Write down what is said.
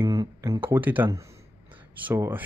encoded in. So if